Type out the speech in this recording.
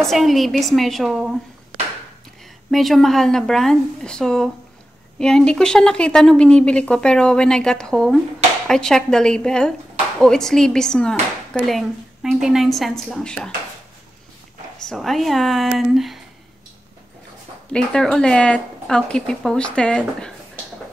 Kasi ang Libby's medyo mahal na brand. So, yeah, hindi ko siya nakita nung binibili ko. Pero when I got home, I checked the label. Oh, it's Libby's nga. Galing. 99 cents lang siya. So, ayan. Later ulit, I'll keep you posted.